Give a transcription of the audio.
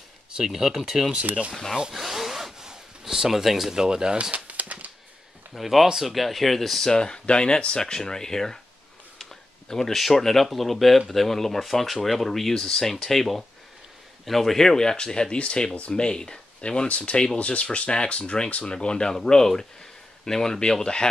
So you can hook them to them so they don't come out. Some of the things that Villa does. Now we've also got here this dinette section right here. They wanted to shorten it up a little bit, but they wanted a little more functional. We were able to reuse the same table. And over here we actually had these tables made. They wanted some tables just for snacks and drinks when they're going down the road, and they wanted to be able to have